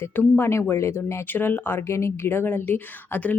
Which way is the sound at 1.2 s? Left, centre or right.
Left.